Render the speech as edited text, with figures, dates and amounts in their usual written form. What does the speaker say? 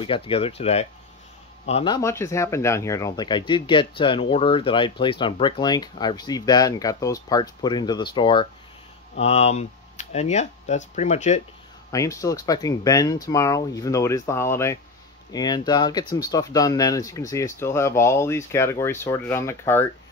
We got together today. Not much has happened down here, I don't think. I did get an order that I had placed on Bricklink. I received that and got those parts put into the store. And yeah, that's pretty much it. I am still expecting Ben tomorrow, even though it is the holiday. And I'll get some stuff done then. As you can see, I still have all these categories sorted on the cart.